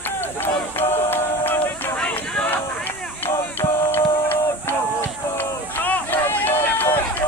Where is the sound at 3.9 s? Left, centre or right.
Left.